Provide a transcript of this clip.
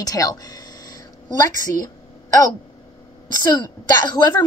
Detail. Lexi. Oh, so that whoever